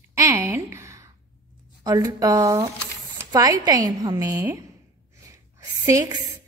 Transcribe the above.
And 5 time हमें 6।